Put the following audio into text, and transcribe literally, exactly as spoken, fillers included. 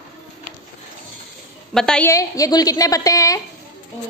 बताइए ये कुल कितने पत्ते हैं?